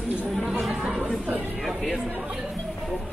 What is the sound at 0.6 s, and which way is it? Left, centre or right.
Chatter, centre.